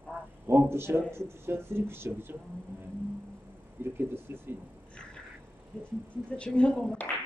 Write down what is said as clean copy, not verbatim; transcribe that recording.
One 쿠션, two 쿠션, three 쿠션, 그죠? 네. 이렇게도 쓸 수 있는 거예요. 진짜 중요한 것만.